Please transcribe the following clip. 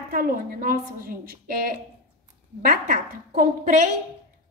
Catalônia. Nossa, gente, é batata. Comprei.